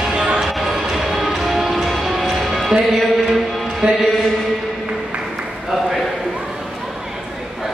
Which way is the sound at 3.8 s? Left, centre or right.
Centre.